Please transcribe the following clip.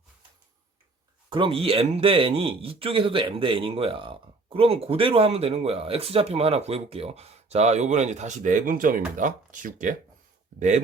그럼 이 M 대 N이 이쪽에서도 M 대 N인 거야. 그러면 그대로 하면 되는 거야. X좌표만 하나 구해볼게요. 자, 요번에 이제 다시 내분점입니다. 지울게.